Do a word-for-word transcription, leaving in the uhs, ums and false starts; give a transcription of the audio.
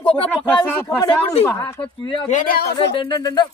કોકને પકડાવી છે, ખબર નહીં પડતી. આ વખત તું એ આવતો ને તને હેડે આવો છો. દંડ દંડ.